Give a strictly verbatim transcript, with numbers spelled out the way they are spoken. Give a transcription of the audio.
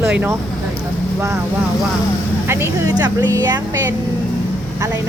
เลยเนาะ ว้าวว้าวว้าวอันนี้คือจับเลี้ยงเป็น อะไรนะ